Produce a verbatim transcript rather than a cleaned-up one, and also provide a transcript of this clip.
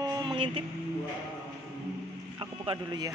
Mengintip. Aku buka dulu ya.